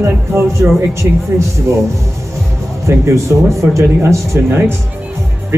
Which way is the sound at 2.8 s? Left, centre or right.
Right.